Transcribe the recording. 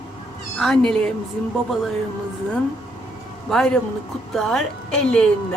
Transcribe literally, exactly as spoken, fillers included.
Annelerimizin, babalarımızın bayramını kutlar, ellerinden.